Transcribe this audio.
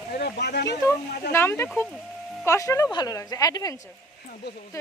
কিন্তু নামটা খুব কষ্ট হলেও ভালো লাগছে, অ্যাডভেঞ্চার। তো।